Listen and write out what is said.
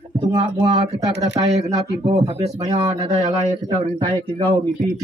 Tunga mua kita ke datai kena timpuh habis maya nadai alai kita rintai kinggau mimpi.